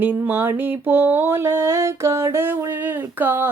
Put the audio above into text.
நின் மணி போல கடவுள்.